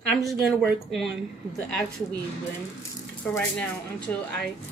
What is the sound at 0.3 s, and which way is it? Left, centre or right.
Speech, centre.